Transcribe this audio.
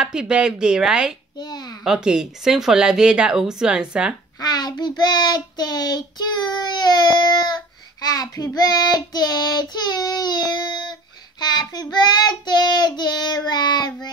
Happy birthday, right? Yeah. Okay, sing for Laveda Owusu Ansa. Happy birthday to you. Happy birthday to you. Happy birthday, dear Reverend.